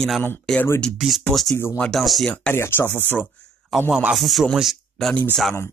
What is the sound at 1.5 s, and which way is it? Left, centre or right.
Speech, left.